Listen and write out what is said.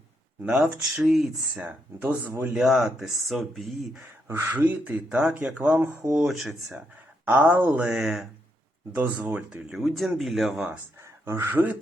Навчіться дозволяти собі жити так, як вам хочеться, але дозвольте людям біля вас жити.